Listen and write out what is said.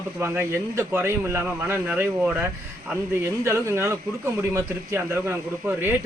வாங்க, எந்த குறையும் இல்லாமல் மன நிறைவோட அந்த எந்த அளவுக்கு எங்களால் கொடுக்க முடியுமோ திருப்தி அந்த அளவுக்கு நாங்கள் கொடுப்போம். ரேட்.